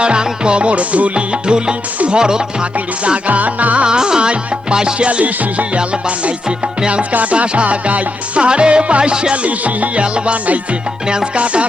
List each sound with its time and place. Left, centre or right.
0.0 s music: right
1.1 s music: right
3.2 s music: right
3.8 s music: right
4.9 s music: right
5.2 s music: right
5.7 s music: right
7.1 s music: right
7.3 s music: right
8.4 s music: right
9.3 s music: right
10.0 s music: right
11.3 s music: right